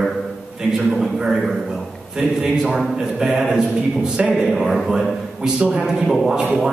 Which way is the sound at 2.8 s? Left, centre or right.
Centre.